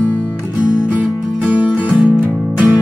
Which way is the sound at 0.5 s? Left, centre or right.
Centre.